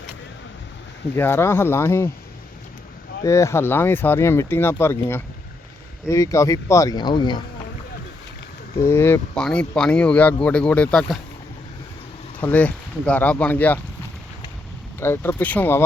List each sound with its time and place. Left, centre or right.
1.1 s speech: centre
3.2 s speech: centre
8.8 s speech: centre
12.4 s speech: centre
14.9 s speech: centre